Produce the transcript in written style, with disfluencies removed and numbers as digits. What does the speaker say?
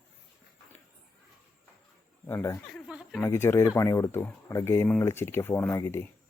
വേണ്ടേ, അമ്മയ്ക്ക് ചെറിയൊരു പണി കൊടുത്തു. അവിടെ ഗെയിമും കളിച്ചിരിക്കുക ഫോൺ നോക്കിയിട്ട്.